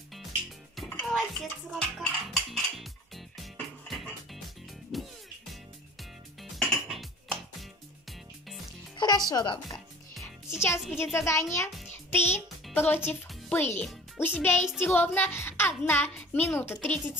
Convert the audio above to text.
Молодец, Ромка. Хорошо, Ромка. Сейчас будет задание «Ты против пыли». У тебя есть ровно 1 минута 30.